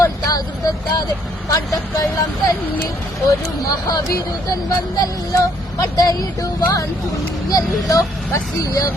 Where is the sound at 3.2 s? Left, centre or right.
Left.